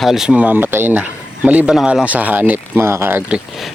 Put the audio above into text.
Halos mamamatay na. Maliban na nga lang sa hanip, mga ka-agri.